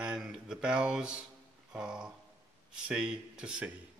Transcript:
And the bells are C to C.